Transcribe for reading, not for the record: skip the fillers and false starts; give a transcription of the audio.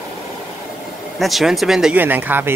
那请问这边的越南咖啡？